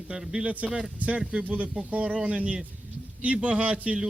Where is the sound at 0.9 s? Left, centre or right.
Right.